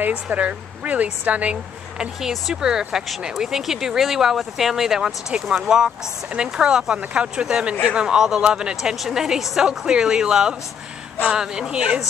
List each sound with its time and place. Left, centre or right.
0.0 s a woman's voice: right
2.2 s speech: centre